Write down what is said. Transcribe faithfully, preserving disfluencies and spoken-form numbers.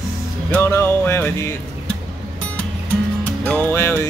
Go nowhere with you. Nowhere with